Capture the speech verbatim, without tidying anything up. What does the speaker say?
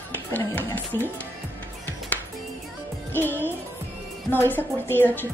Pero miren, así. Y no hice curtido, chicos.